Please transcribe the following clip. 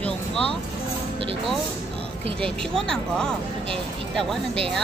좋은 거, 그리고 굉장히 피곤한 거, 그게 있다고 하는데요.